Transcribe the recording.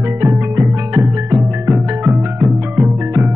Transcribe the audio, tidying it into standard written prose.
(no speech)